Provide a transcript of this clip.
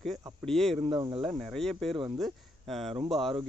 அப்படியே இருந்தவங்களில் நிறைய பேர் வந்து ரொம்ப ஆரோக்கியம்.